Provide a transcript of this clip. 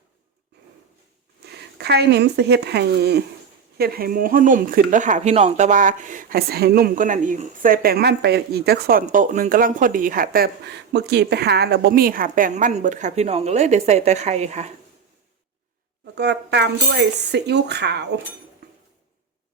ไข่นี่มันสิเฮ็ดให้หมูเฮานุ่มขึ้นแล้วค่ะ พี่น้องแต่ว่าให้ใส่นุ่มกว่านั้นอีกใส่แป้งมันไปอีกจักช้อนโต๊ะหนึ่งกำลังพอดีค่ะ แต่เมื่อกี้ไปหาแล้วบ่มีค่ะ แป้งมันเบิดค่ะ พี่น้องก็เลยได้ใส่แต่ไข่ค่ะ แล้วก็ตามด้วยซีอิ๊วขาว